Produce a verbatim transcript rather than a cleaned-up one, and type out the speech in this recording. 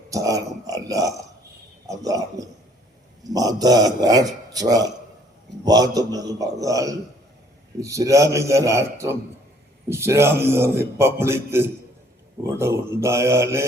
പ്രസ്ഥാനം അല്ല. അതാണ് മതരാഷ്ട്രവാദം എന്ന് പറഞ്ഞാൽ. ഇസ്ലാമിക രാഷ്ട്രം, ഇസ്ലാമിക റിപ്പബ്ലിക് ഇവിടെ ഉണ്ടായാലേ.